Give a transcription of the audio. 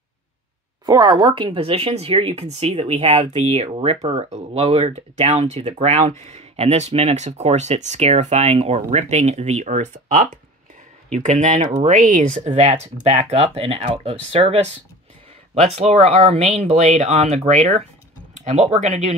For our working positions, here you can see that we have the ripper lowered down to the ground, and this mimics, of course, it scarifying or ripping the earth up. You can then raise that back up and out of service. Let's lower our main blade on the grader, and what we're going to do